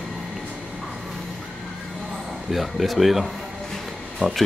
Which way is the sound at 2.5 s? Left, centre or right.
Centre.